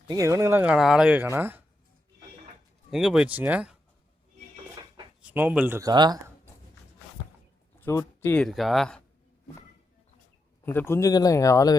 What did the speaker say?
எங்கே இவனுங்கெல்லாம் காணா, ஆளவே காணா. எங்கே போயிடுச்சுங்க? ஸ்னோபெல் இருக்கா? சுட்டி இருக்கா? இந்த குஞ்சுங்கெல்லாம் எங்கள் ஆளவே.